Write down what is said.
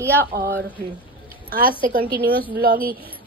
और आज से कंटिन्यूअस ब्लॉग ही।